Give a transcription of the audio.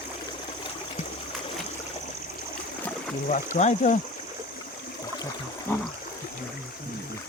वाचतो आहे इथं.